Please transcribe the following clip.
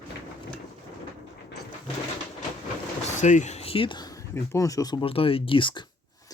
Ось цей хід, він повністю освобождає диск.